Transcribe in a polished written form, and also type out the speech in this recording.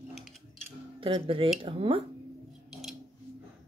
3 برايات اهما.